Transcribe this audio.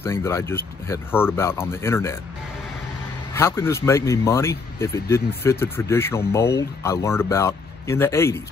Thing that I just had heard about on the internet. How can this make me money if it didn't fit the traditional mold I learned about in the 80s?